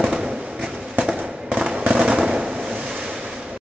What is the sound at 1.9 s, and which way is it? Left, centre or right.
Fireworks, right.